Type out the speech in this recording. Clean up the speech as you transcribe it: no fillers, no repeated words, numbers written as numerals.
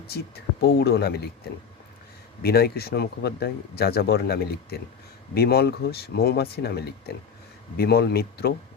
চিত পৌর নামে লিখতেন। বিনয়কৃষ্ণ মুখোপাধ্যায় যাযাবর নামে লিখতেন। বিমল ঘোষ মৌমাছি নামে লিখতেন। বিমল মিত্র।